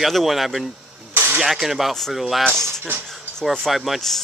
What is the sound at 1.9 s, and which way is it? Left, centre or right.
Speech, centre.